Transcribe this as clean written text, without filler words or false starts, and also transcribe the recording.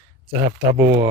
За, Табу.